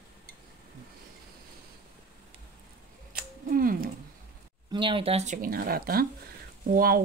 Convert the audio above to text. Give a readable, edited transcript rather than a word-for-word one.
Ia uitați ce bine arată. Wow!